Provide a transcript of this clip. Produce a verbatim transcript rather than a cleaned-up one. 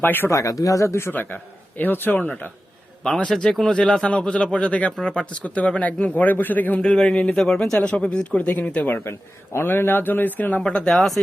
বাইশশো টাকা, দুই হাজার দুশো টাকা। এ হচ্ছে ওড়নাটা। বাংলাদেশের যে কোনো জেলা, থানা, উপজেলা পর্যায় থেকে আপনারা পারচেস করতে পারবেন। একদম ঘরে বসে থেকে হোম ডেলিভারি নিয়ে নিতে পারবেন। চাইলে শপে ভিজিট করে দেখে নিতে পারবেন। অনলাইনে নেওয়ার জন্য স্ক্রিনে নাম্বারটা দেওয়া আছে।